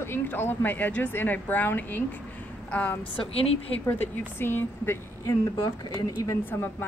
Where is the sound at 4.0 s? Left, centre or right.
Left.